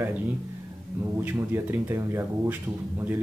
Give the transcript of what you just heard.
Jardim, no último dia 31 de agosto, onde ele